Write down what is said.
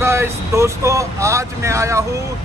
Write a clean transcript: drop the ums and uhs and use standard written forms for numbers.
Guys दोस्तों आज मैं आया हूँ।